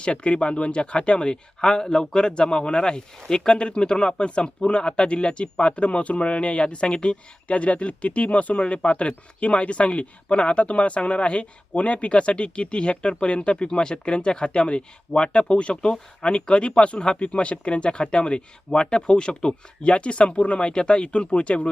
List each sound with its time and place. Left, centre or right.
0.0 s speech: left
3.2 s speech: centre
3.5 s speech: left
19.9 s speech: left